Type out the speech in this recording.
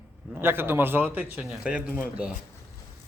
Як ти Ну, так. думаєш, залетить чи ні? Та я думаю, да.